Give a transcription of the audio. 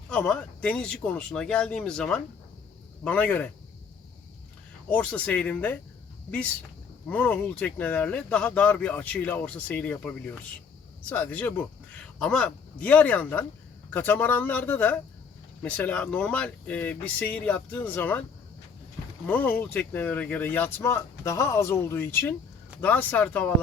Ama denizci konusuna geldiğimiz zaman bana göre Orsa seyrinde biz monohull teknelerle daha dar bir açıyla orsa seyri yapabiliyoruz. Sadece bu. Ama diğer yandan katamaranlarda da mesela normal bir seyir yaptığın zaman monohull teknelere göre yatma daha az olduğu için daha sert havalar.